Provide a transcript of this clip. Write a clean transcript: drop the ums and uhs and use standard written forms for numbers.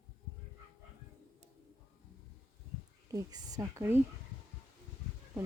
एक साखळी.